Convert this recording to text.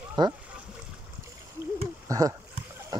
Huh?